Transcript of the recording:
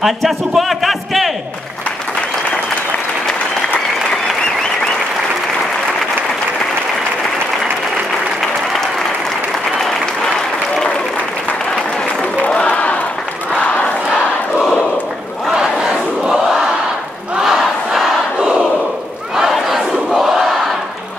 Altsasukoak aske!